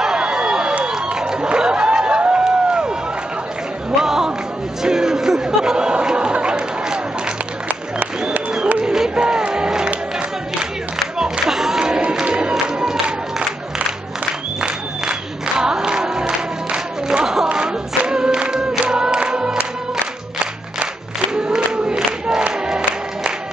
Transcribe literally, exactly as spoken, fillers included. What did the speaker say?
One, two, Winnipeg. I want to go to Winnipeg.